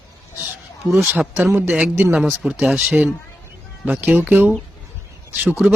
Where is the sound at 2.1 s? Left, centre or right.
Centre.